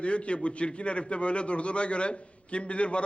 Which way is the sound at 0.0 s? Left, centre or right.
Left.